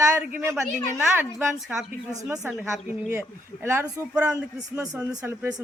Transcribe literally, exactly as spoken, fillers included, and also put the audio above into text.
எல்லாருக்குமே பார்த்தீங்கன்னா advance happy Christmas and happy new year. எல்லாரும் சூப்பராக வந்து கிறிஸ்மஸ் வந்து செலிப்ரேஷன்.